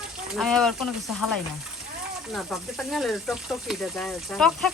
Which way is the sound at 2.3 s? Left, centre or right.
Centre.